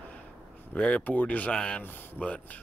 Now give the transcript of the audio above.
Very poor design, but